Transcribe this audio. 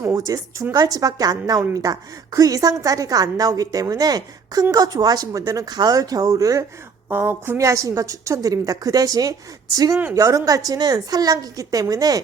35지 중갈치밖에 안 나옵니다. 그 이상짜리가 안 나오기 때문에 큰 거 좋아하신 분들은 가을, 겨울을 구매하시는 거 추천드립니다. 그 대신 지금 여름갈치는 산란기이기 때문에